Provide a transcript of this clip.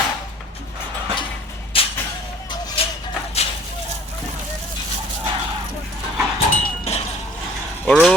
โอ้